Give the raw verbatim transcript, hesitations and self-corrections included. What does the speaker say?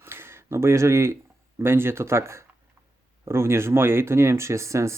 No bo jeżeli będzie to tak również w mojej, to nie wiem, czy jest sens.